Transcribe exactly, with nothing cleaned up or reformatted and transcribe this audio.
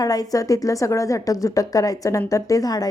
झाडायचं, तिथलं सगळं झटक झुटक करायचं, नंतर ते झाडायचं.